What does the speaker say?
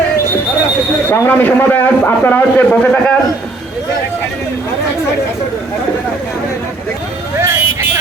সংগ্রামী সমাবেশ, আপনারা হচ্ছে বসে থাকেন।